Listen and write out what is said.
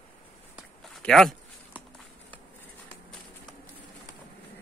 Gel.